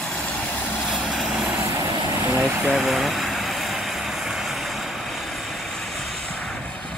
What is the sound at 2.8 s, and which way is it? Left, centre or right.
Vehicle, centre.